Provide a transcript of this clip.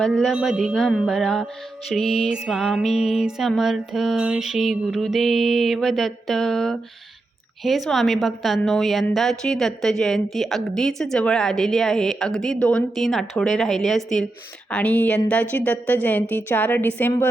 वल्लभ दिगंबरा. श्री स्वामी समर्थ. श्री गुरुदेव दत्त. हे स्वामी भक्तांनो, यंदाची दत्त जयंती अगदीच जवळ आलेली आहे. अगदी 2-3 आठवडे राहिले असतील आणि यंदाची दत्त जयंती 4 डिसेंबर.